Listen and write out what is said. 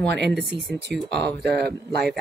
1 and the season 2 of the live